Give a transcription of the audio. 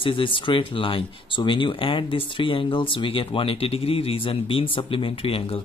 This is a straight line. So when you add these three angles, we get 180 degree, reason being supplementary angle.